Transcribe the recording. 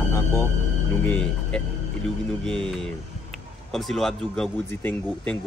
Ankò, nou gen, kòmsi lè w ap di w grangou, di tengo, tengo.